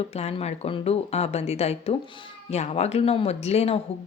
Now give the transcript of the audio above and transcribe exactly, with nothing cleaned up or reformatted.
Plan ಮಾಡಿಕೊಂಡು ಬಂದಿದ್ದಾಯಿತು. ಯಾವಾಗಲೂ ನಾವು ಮೊದಲೇ ನಾವು ಹೋಗಿ.